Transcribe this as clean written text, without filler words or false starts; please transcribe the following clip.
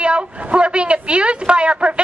Who are being abused by our